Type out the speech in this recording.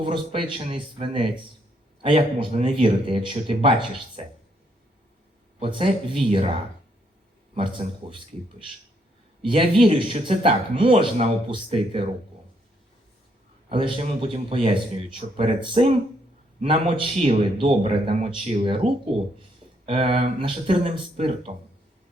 В розпечений свинець. А як можна не вірити, якщо ти бачиш це? Оце віра, Марцинковський пише. Я вірю, що це так, можна опустити руку. Але ж йому потім пояснюють, що перед цим намочили, добре намочили руку нашатирним спиртом.